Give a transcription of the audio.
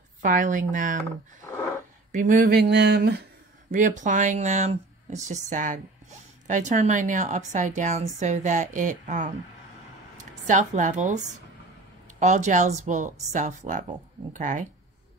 Filing them, removing them, reapplying them. It's just sad. I turn my nail upside down so that it self-levels. All gels will self-level, okay?